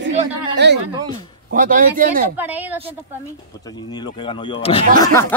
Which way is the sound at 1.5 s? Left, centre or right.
Right.